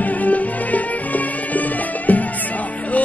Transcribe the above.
صح.